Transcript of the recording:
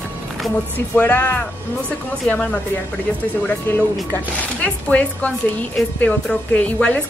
Como si fuera, no sé cómo se llama el material, pero yo estoy segura que lo ubican. Después conseguí este otro que igual es